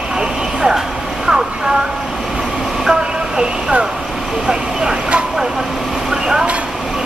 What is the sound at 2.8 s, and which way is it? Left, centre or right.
Train, centre.